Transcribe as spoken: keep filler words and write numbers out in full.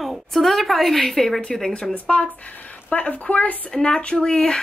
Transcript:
So those are probably my favorite two things from this box. But of course, naturally,